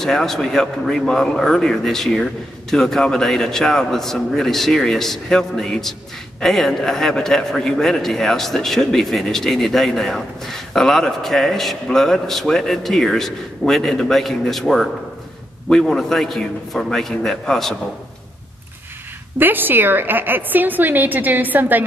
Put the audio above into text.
House we helped remodel earlier this year to accommodate a child with some really serious health needs, and a Habitat for Humanity house that should be finished any day now. A lot of cash, blood, sweat, and tears went into making this work. We want to thank you for making that possible. This year, it seems we need to do something.